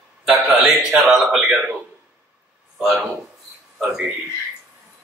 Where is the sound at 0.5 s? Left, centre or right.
Centre.